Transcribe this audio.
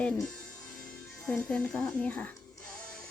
น เพื่อนๆก็นี่ค่ะ